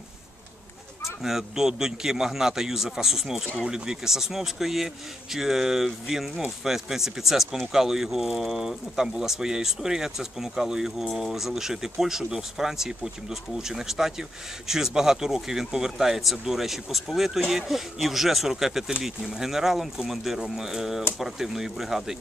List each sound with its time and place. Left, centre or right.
1.2 s speech: centre